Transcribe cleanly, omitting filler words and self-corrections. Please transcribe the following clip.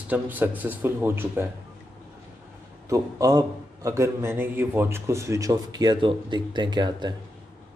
System successful हो चुका है। तो अब अगर मैंने ये वॉच को स्विच ऑफ किया तो देखते हैं क्या आता है।